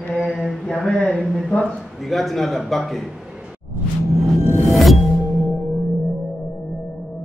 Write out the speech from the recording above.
Il y avait une méthode. I ga tina da bakke.